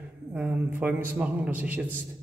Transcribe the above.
Folgendes machen, dass ich jetzt